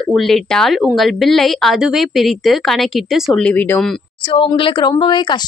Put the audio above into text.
உள்ளிட்டால் உங்கள் பில்லை அதுவே பிரித்து கணக்கிட்டு சொல்லிவிடும். ஸோ உங்களுக்கு ரொம்பவே கஷ்டம்.